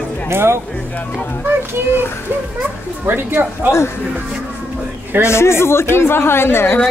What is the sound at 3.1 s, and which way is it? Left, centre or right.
Speech, right.